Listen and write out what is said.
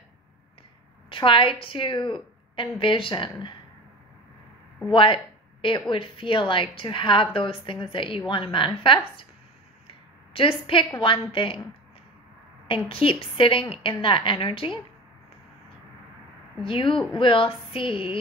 Try to envision what it would feel like to have those things that you want to manifest. Just pick one thing and keep sitting in that energy. You will see.